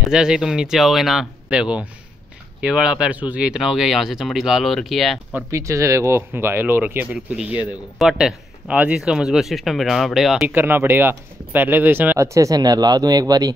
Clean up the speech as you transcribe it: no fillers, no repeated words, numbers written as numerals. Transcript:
जैसे ही तुम नीचे आओगे ना, देखो ये वाला पैर सूज गया, इतना हो गया, यहाँ से चमड़ी लाल हो रखी है और पीछे से देखो घायल हो रखी है बिल्कुल, ये देखो। बट आज इसका मुझको सिस्टम बिठाना पड़ेगा, ठीक करना पड़ेगा। पहले तो इसे मैं अच्छे से नहला दूं एक बारी।